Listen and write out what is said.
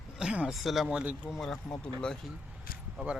আসসালামু আলাইকুম রহমতুল্লাহি। আবার।